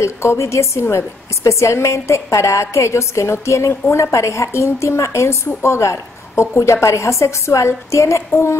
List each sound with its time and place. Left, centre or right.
0.0 s a woman's voice: left